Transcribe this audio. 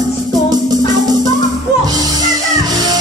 一个刀刀我。